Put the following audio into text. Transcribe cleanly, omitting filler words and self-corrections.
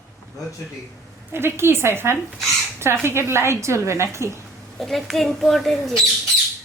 এটা কি সাইফান, ট্রাফিকের লাইট জ্বলবে নাকি? এটা একটা ইম্পর্টেন্ট জিনিস।